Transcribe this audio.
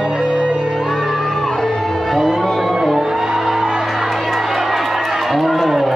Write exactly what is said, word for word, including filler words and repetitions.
ขอบคุณมากครับผม โอ้โห